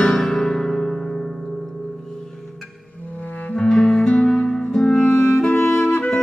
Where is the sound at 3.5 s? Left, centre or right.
Centre.